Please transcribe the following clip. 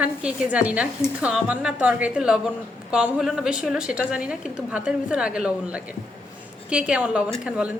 কে কে জানি না, কিন্তু আমার না তরকারিতে লবণ কম হলো না বেশি হলো সেটা জানি না, কিন্তু ভাতের ভিতর আগে লবণ লাগে। কে কেমন লবণ খান বলেন?